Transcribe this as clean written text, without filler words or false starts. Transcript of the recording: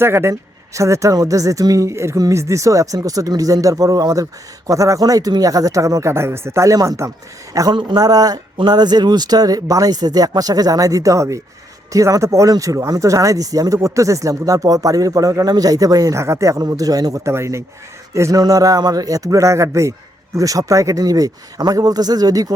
টাকা কাটেন 7,000 টাকার মধ্যে, যে তুমি এরকম মিস দিছো, অ্যাবসেন্ট করছো, তুমি রিজাইন দেওয়ার পরও আমাদের কথা রাখো নাই, তুমি 1000 টাকা তোমার কাটা হয়ে গেছে, তাইলে মানতাম। এখন ওনারা ওনারা যে রুলসটা বানাইছে যে এক মাস আগে জানাই দিতে হবে, ঠিক আছে, আমার তো প্রবলেম ছিল, আমি তো জানাই দিছি, আমি তো করতে চাইছিলাম, কিন্তু আমার পারিবারিক প্রবলেমের কারণে আমি যাইতে পারিনি ঢাকাতে, এখনও মধ্যে জয়েনও করতে পারি নাই। এই জন্য ওনারা আমার এতগুলো টাকা কাটবে, পুরো সব টাকা কেটে নিবে। আমাকে বলতেছে যদি।